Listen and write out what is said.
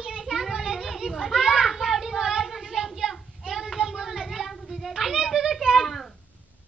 I need to the.